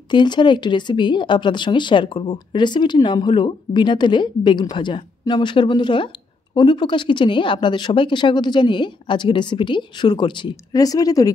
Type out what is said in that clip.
তেল ছাড়া একটি রেসিপি আপনাদের সঙ্গে শেয়ার করব। রেসিপিটির নাম হলো বিনা তেলে বেগুন ভাজা। নমস্কার বন্ধুরা, অনুপ্রকাশ কিচেনে আপনাদের সবাইকে স্বাগত জানিয়ে আজকের রেসিপিটি শুরু করছি। রেসিপিটি তৈরি